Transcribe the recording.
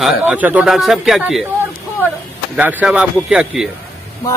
अच्छा, तो डॉक्टर साहब क्या किए? डॉक्टर साहब आपको क्या किए?